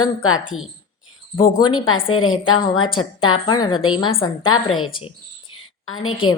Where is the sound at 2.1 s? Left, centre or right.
Left.